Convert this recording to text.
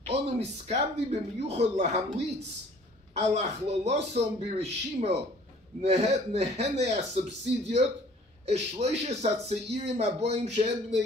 אנו מתכבדים במיוחד להמליץ על הכללתם ברשימה נהני הסובסידיות את שלושת הצעירים הבאים שהם בני.